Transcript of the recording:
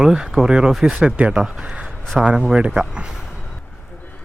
നമ്മൾ കൊറിയർ ഓഫീസിലെത്തി കേട്ടോ, സാധനം പോയി എടുക്കാം.